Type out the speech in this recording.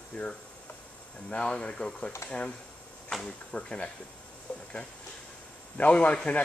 Here. And now I'm going to go click end, and we're connected. Okay. Now we want to connect.